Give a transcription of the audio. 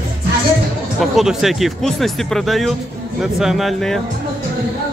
Походу всякие вкусности продают национальные.